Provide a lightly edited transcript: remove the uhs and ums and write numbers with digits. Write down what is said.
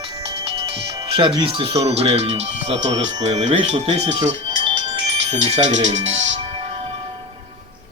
Ще 240 гривень за то вже склили. Вийшло 1060 гривень.